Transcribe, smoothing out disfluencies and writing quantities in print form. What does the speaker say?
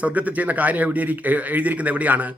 സ്വർഗത്തിൽ ചെയ്യുന്ന കാര്യം എഴുതിയിരിക്കുന്നത് എവിടെയാണ്?